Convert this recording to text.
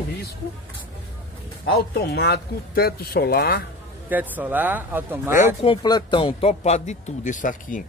Risco. Automático, teto solar. Teto solar, automático. É o completão, topado de tudo esse aqui.